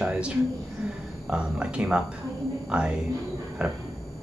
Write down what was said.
I came up, I had a